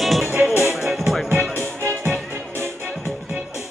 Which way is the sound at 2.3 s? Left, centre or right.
Right.